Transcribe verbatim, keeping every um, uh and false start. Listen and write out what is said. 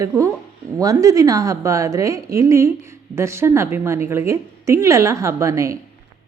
ಒಂದು ದಿನ ಹಬ್ಬ ಆದರೆ ಇಲ್ಲಿ ದರ್ಶನ್ ಅಭಿಮಾನಿಗಳಿಗೆ ತಿಂಗಳೆಲ್ಲ ಹಬ್ಬನೇ.